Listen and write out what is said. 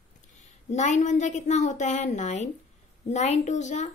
9 1 जा कितना होता है 9, 9 2 जा।